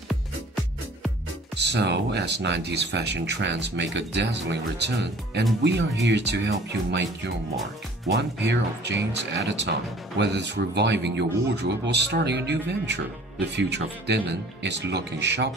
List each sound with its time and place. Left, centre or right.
1.6 s speech: right